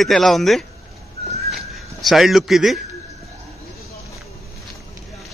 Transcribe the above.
అయితే ఎలా ఉంది సైడ్ లుక్ ఇది.